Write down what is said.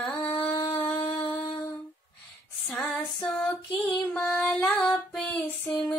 सांसों की माला पे।